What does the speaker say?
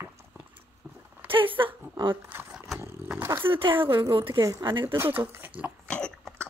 체했어? 박스도 태하고 여기 어떻게 안에 뜯어줘.